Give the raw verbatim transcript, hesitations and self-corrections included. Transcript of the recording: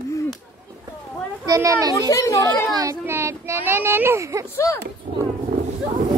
Ne ne ne ne ne ne ne ne ne. Su.